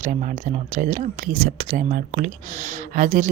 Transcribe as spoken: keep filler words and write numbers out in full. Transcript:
ಮಾಡದೆ ನೋಡ್ತಾ ಇದ್ದೀರಾ, ಪ್ಲೀಸ್ ಸಬ್ಸ್ಕ್ರೈಬ್ ಮಾಡ್ಕೊಳ್ಳಿ. ಅದೇ.